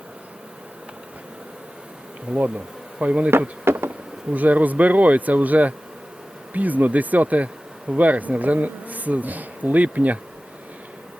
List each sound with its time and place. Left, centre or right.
2.3 s insect: right
3.6 s a sound: right
3.8 s speech: right